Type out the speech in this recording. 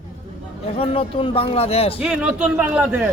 এখন নতুন বাংলাদেশ। কি নতুন বাংলাদেশ?